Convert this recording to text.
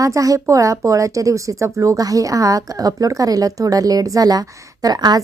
आज आहे पोळा. पोळ्याच्या दिवशीचा व्लोग आहे हा. अपलोड करायला थोडा लेट झाला, तर आज.